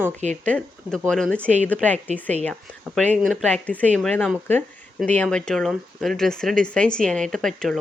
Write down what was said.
നോക്കിയിട്ട് ഇതുപോലെ ഒന്ന് ചെയ്ത് പ്രാക്ടീസ് ചെയ്യാം. അപ്പോഴേ ഇങ്ങനെ പ്രാക്ടീസ് ചെയ്യുമ്പോഴേ നമുക്ക് എന്ത് ചെയ്യാൻ പറ്റുള്ളൂ, ഒരു ഡ്രസ്സിൽ ഡിസൈൻ ചെയ്യാനായിട്ട് പറ്റുള്ളൂ.